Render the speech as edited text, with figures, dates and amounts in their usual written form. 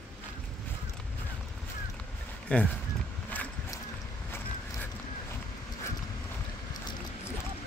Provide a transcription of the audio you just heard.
Yeah.